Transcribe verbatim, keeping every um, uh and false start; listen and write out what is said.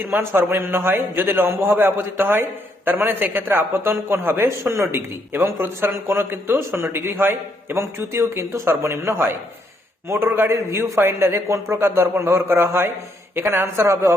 মান সর্বনিম্ন হয়। যদি লম্বভাবে আপতিত হয়, তার মানে সেক্ষেত্রে আপতন কোণ হবে শূন্য ডিগ্রি এবং প্রতিসরণ কোণও কিন্তু শূন্য ডিগ্রি হয় এবং চ্যুতিও কিন্তু সর্বনিম্ন হয়। মোটর গাড়ির ভিউ ফাইন্ডারে কোন প্রকার দর্পণ ব্যবহার করা হয়? এখানে আনসার হবে।